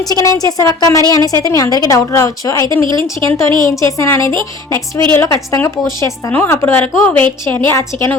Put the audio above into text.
Chicken ఏం చేసావక్క మరి అనేసి అయితే మీ అందరికీ డౌట్ రావచ్చు. అయితే మిగిలిన చికెన్తోని ఏం చేశాను అనేది నెక్స్ట్ వీడియోలో ఖచ్చితంగా పోస్ట్ చేస్తాను. అప్పటి వరకు వెయిట్ చేయండి. ఆ చికెన్.